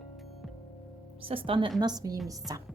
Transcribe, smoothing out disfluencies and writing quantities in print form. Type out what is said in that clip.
Все стане на свої місця.